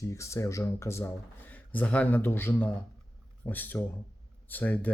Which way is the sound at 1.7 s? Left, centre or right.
Centre.